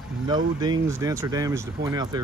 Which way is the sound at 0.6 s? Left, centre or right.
Centre.